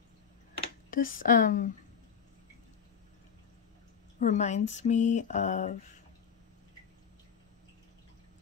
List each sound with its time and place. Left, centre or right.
0.8 s speech: left
4.2 s speech: left